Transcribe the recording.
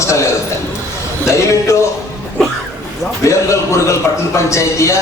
ಇರುತ್ತೆ. ದಯವಿಟ್ಟು ವೇಮಗಲ್ ಕುರುಗಲ್ ಪಟ್ಟಣ ಪಂಚಾಯಿತಿಯ.